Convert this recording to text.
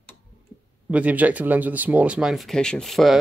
with the objective lens with the smallest magnification first.